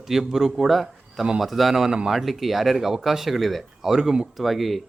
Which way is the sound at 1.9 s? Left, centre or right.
Centre.